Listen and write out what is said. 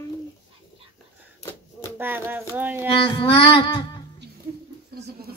Бабабой, раҳмат.